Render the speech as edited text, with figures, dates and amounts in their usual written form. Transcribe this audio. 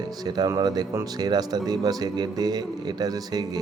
সেটা আপনারা দেখুন সেই রাস্তা দিয়ে বা সেই গেট দিয়ে। এটা হচ্ছে সেই গেট।